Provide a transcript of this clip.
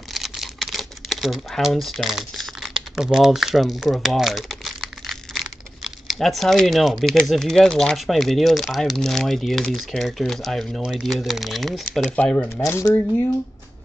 Houndstone evolves from Greavard. That's how you know, because if you guys watch my videos, I have no idea these characters. I have no idea their names. But if I remember you,